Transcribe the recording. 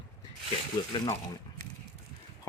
แกะเปลือกด้านนอกออกเนี่ย